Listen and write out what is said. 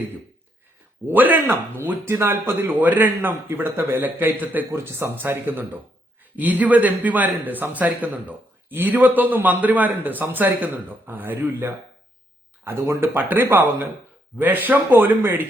ഒരെണ്ണം 140-ൽ ഒരെണ്ണം ഇവിടുത്തെ വിലക്കയറ്റത്തെക്കുറിച്ച് സംസാരിക്കുന്നുണ്ടോ? 20 MP മാരുണ്ട്, സംസാരിക്കുന്നുണ്ടോ? 21 മന്ത്രിമാരുണ്ട്, സംസാരിക്കുന്നുണ്ടോ? ആരുമില്ല. അതുകൊണ്ട് പട്ടിണി പാവങ്ങൾ വിഷം പോലും മേടിക്കും.